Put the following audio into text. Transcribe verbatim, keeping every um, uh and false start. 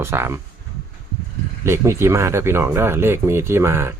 สาม เลขมีที่มาเด้อพี่น้องเด้อเลขมีที่มา